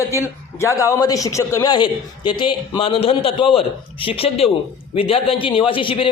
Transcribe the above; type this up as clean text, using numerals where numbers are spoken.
ज्या गावामध्ये शिक्षक कमी आहेत तेथे मानधन तत्वावर शिक्षक देऊ. विद्यार्थ्यांची निवासी शिबिरे.